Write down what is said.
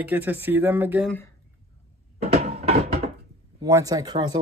I get to see them again once I cross